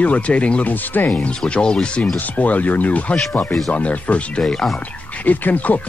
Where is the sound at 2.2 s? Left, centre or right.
Left.